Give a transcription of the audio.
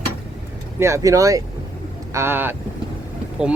เนี่ยพี่น้อย ผม